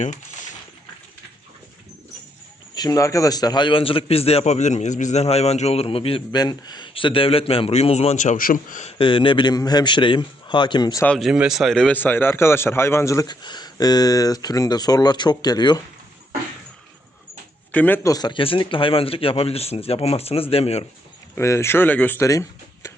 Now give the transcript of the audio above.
Şimdi arkadaşlar, hayvancılık biz de yapabilir miyiz? Bizden hayvancı olur mu? Ben işte devlet memuruyum, uzman çavuşum, ne bileyim hemşireyim, hakimim, savcıyım vesaire vesaire. Arkadaşlar, hayvancılık türünde sorular çok geliyor. Kıymetli dostlar, kesinlikle hayvancılık yapabilirsiniz. Yapamazsınız demiyorum. Şöyle göstereyim.